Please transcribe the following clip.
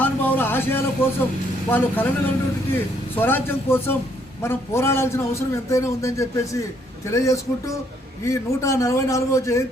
మహానుభావుల ఆశయాల కోసం, వాళ్ళు కలలుగన్నటువంటి స్వరాజ్యం కోసం మనం పోరాడాల్సిన అవసరం ఎంతైనా ఉందని చెప్పేసి తెలియజేసుకుంటూ ఈ 144వ జయంతి.